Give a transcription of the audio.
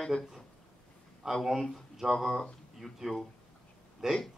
That I want Java util date.